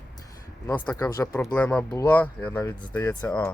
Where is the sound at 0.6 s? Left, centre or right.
Centre.